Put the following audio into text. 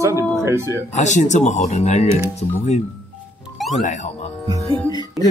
让你不开心。阿信这么好的男人，怎么会？快来好吗？